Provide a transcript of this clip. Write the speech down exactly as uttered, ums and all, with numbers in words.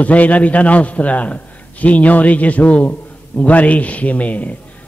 Sei la vita nostra, Signore Gesù, guariscimi.